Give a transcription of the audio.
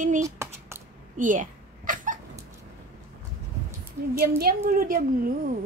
Ini. Iya. Diam-diam dulu, diam dulu.